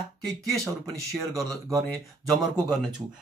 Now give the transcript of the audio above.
केही केसहरू पनि सेयर गर्ने जमर्को गर्नेछु।